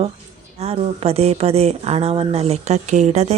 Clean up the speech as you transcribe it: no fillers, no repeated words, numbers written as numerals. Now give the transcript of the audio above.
ಯಾರು ಪದೇ ಪದೇ ಹಣವನ್ನು ಲೆಕ್ಕಕ್ಕೆ ಇಡದೆ.